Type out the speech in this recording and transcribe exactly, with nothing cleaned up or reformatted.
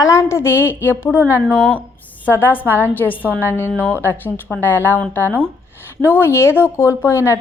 అలాంటిది ఎప్పుడు నన్ను సదా స్మరణ చేస్తున్న నిన్ను రక్షించకుండా ఎలా ఉంటాను? నువ్వు ఏదో కోల్పోయినట్టు.